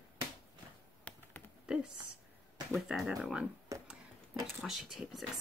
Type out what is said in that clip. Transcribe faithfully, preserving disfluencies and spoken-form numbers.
This with that other one. That washi tape is expensive.